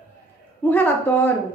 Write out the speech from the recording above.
Um relatório